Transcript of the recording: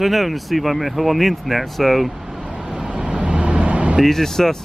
I know and see on the internet, so he's just sus.